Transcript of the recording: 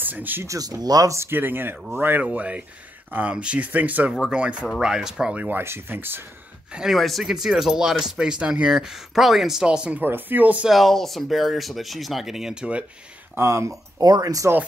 And she just loves getting in it right away. She thinks of we're going for a ride is probably why she thinks. Anyway, so you can see there's a lot of space down here. Probably install some sort of fuel cell, some barrier so that she's not getting into it. Or install